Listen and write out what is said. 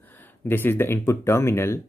This is the input terminal.